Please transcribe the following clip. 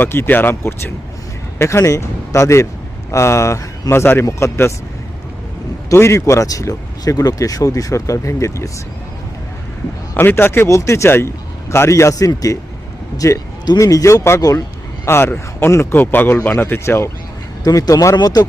বাকিতে আরাম করছেন। এখানে তাদের মাজারে মুকাদ্দাস তৈরি করা ছিল, সেগুলোকে সৌদি সরকার ভেঙে দিয়েছে। আমি তাকে বলতে চাই, কারি ইয়াসিনকে, যে তুমি নিজেও পাগল আর অন্যকেও পাগল বানাতে চাও। তুমি তোমার মতো।